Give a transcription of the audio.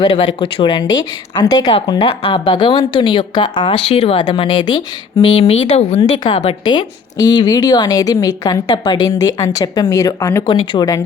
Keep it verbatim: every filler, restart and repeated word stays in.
చివరి వరకు చూడండి. అంతేకాకుండా ఆ భగవంతుని యొక్క ఆశీర్వాదం అనేది మీ మీద ఉంది కాబట్టే ఈ వీడియో అనేది మీ కంట పడింది అని చెప్పి మీరు అనుకొని చూడండి.